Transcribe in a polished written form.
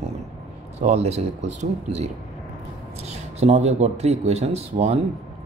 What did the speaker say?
Moment. So all this is equals to 0. So now we have got three equations, 1,